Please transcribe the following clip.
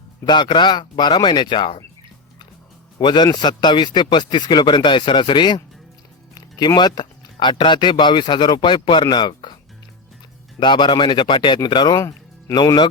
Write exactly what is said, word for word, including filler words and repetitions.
दहा अकरा बारा महिन्याच्या. वजन सत्तावीस ते पस्तीस किलोपर्यंत आहे सरासरी. किंमत अठरा ते बावीस हजार रुपये पर नग. दहा बारा महिन्याच्या पाट्या आहेत मित्रांनो. नऊ नग.